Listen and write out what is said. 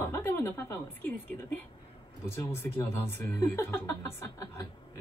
マカモンのパパも好きですけどね。どちらも素敵な男性かと思います。はい。